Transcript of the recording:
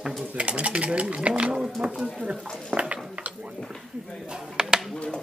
People say, "That's your baby?" No, no, it's my sister.